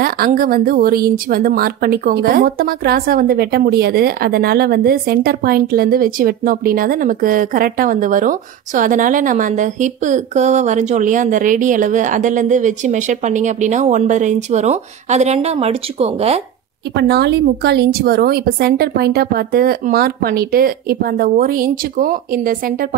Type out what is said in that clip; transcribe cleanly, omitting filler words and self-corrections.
அங்கே வந்து 1 இன்ச் வந்து மார்க் பண்ணிக்கோங்க. மொத்தமாக கிராஸாக வந்து வெட்ட முடியாது, அதனால் வந்து சென்டர் பாயிண்ட்லேருந்து வச்சு வெட்டினோம் அப்படின்னா தான் நமக்கு கரெக்டாக வந்து வரும். ஸோ அதனால் நம்ம அந்த ஹிப்பு கேர்வை வரைஞ்சோம் இல்லையா, அந்த ரெடி அளவு அதிலேருந்து வச்சு மெஷர் பண்ணிங்க அப்படின்னா 9.5 இன்ச் வரும். அது ரெண்டாக மடிச்சுக்கோங்க. இப்போ 4.75 இன்ச் வரும். இப்போ சென்டர் பாயிண்ட்டாக பார்த்து மார்க் பண்ணிவிட்டு இப்போ அந்த 1 இன்ச்சுக்கும் இந்த சென்டர்